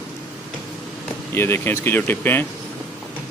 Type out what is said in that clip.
ये देखें इसकी जो टिपें हैं।